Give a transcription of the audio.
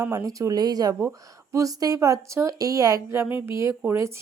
মানে চলেই যাব। বুঝতেই পারছো, এই এক গ্রামে বিয়ে করেছি।